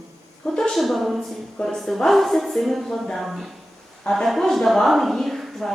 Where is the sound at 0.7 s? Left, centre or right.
Centre.